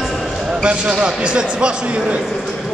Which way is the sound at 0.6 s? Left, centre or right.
Right.